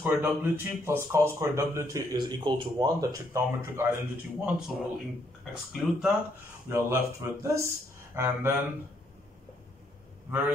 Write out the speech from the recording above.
Square WT plus cos square WT is equal to 1, the trigonometric identity 1, so we'll exclude that. We are left with this, and then very